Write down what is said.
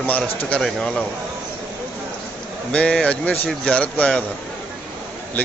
महाराष्ट्र का रहने वाला हूँ। मैं अजमेर शरीफ ज़ियारत को आया था।